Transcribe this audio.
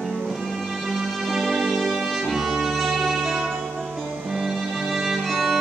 (no speech)